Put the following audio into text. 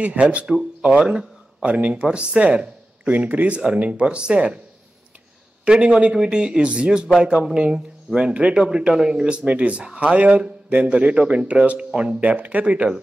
Helps to earn earning per share, to increase earning per share. Trading on equity is used by company when rate of return on investment is higher than the rate of interest on debt capital.